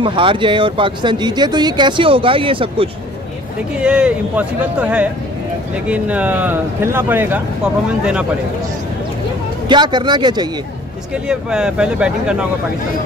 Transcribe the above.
हार जाए और पाकिस्तान जीत जाए, तो ये कैसे होगा ये सब कुछ? देखिए, ये इम्पॉसिबल तो है, लेकिन खेलना पड़ेगा, परफॉर्मेंस देना पड़ेगा। क्या करना क्या चाहिए? इसके लिए? पहले बैटिंग करना होगा पाकिस्तान।